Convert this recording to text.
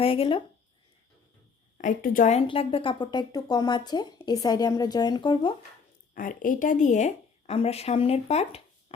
হয়ে গেল। আর একটু জয়েন্ট লাগবে, কাপড়টা একটু কম আছে, এই সাইডে আমরা জয়েন করব। আর এইটা দিয়ে আমরা সামনের পার্ট।